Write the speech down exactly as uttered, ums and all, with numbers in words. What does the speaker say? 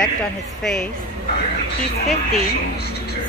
On his face. He's fifty.